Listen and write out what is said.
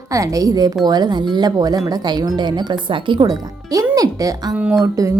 അതുകൊണ്ട് ഇതേപോലെ നല്ല പോലെ നമ്മുടെ കൈ കൊണ്ട് തന്നെ പ്രസ്സാക്കി കൊടുക്കാം. എന്നിട്ട് അങ്ങോട്ടും